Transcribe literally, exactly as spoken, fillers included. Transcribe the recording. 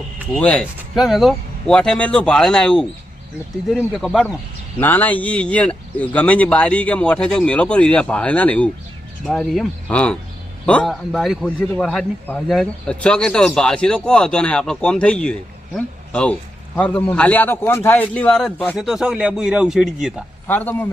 ઓવે. કેમ એ તો? ઓઠે મેલ તો ભાળે ના આવ્યું. એટલે તિજોરીમાં કે કબાટમાં? ના ના, ઈ ઈ ગમે તે બારી કે મોઠે ચોક મેલો પર ઈરા ભાળે ના ને એવું. બારી એમ? હા હો. બા- અને બારી ખોલશે તો વરસાદની બહાર જાય તો? છો કે તો ભાળસી તો કો હતો ને, આપણે કોમ થઈ ગયું છે. એમ? હવ. હાર તો મમ્મી. ખાલી આ તો કોમ થાય એટલી વાર જ, પછી તો શું લેબુ હીરા ઉછેડી જતા. હાર તો.